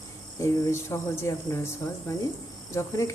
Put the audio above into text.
এইভাবে সহজে আপনারা সস বানিয়ে যখনই।